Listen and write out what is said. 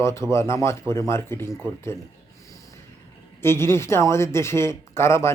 অথবা নামাজ পড়ে মার্কেটিং করতেন। এই জিনিসটা আমাদের দেশে কারা।